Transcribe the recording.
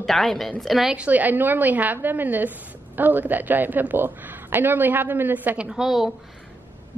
Diamonds. And I normally have them in this, oh, look at that giant pimple. I normally have them in the second hole,